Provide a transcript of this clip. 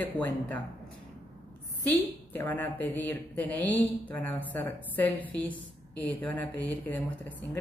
Cuenta. Sí, te van a pedir DNI, te van a hacer selfies, te van a pedir que demuestres ingresos.